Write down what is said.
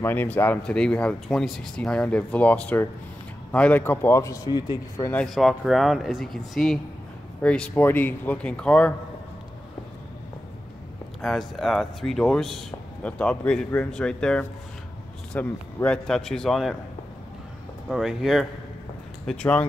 My name is Adam. Today we have the 2016 Hyundai Veloster. I highlight a couple options for you. Take you for a nice walk around. As you can see, very sporty looking car. Has three doors. Got the upgraded rims right there. Some red touches on it. Right here, the trunk.